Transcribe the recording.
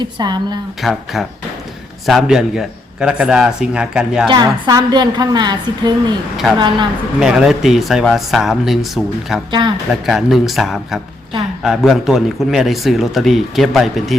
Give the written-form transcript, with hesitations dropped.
13 แล้ว ครับครับ3 เดือนก็กรกฎาสิงหากันยา จ้า เนาะ 3 เดือนข้างหน้าสิถึงนี่ ครับ ว่าน้ำสิท่วม แม่ก็เลยตีใส่ว่า310ครับ จ้า และการ13ครับ จ้า เบื้องต้นนี่คุณแม่ได้ซื้อลอตเตอรี่เก็บไว้เป็นที่